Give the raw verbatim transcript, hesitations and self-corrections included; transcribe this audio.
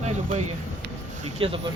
Любе є. Яке забажання.